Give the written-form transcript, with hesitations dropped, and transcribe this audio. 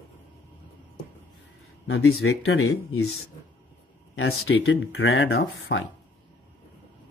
Now this vector A is, as stated, grad of phi.